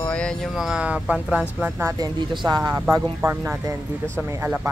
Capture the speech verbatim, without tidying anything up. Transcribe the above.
So, ayan yung mga pan-transplant natin dito sa bagong farm natin dito sa may Alapan.